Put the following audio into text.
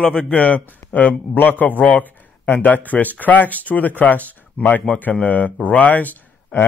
Of a block of rock, and that creates cracks. Through the cracks, magma can rise.